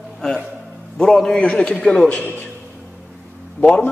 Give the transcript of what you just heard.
Birovning uyiga shunday kirib kelaverishlik. Bormi?